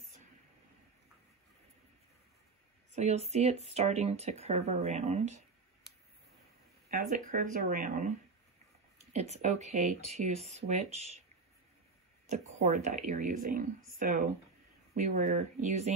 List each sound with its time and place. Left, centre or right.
2.9 s speech: centre
6.9 s speech: right
9.1 s speech: centre
12.3 s speech: centre